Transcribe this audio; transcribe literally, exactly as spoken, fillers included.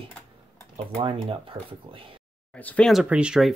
Of lining up perfectly. All right, so fans are pretty straightforward.